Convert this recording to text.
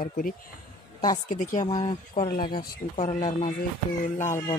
করি। তা আজকে দেখি আমার করলা গাছ, করলার মাঝে একটু লাল বর্ণ।